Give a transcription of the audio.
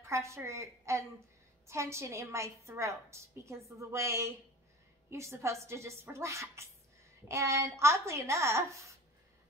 Pressure and tension in my throat because of the way you're supposed to just relax. And oddly enough,